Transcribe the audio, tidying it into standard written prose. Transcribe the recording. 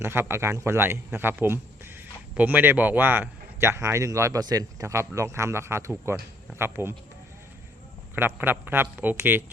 นะครับ อาการควันไหลนะครับผมไม่ได้บอกว่าจะหาย 100%นะครับ ลองทำราคาถูกก่อนนะครับผม ครับครับครับโอเค